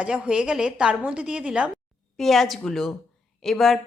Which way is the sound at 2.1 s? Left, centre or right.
Centre.